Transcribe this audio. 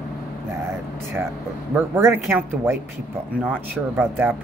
That we're going to count the white people. I'm not sure about that.